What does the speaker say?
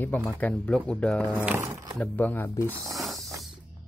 Ini pemakaian blok udah nebang habis.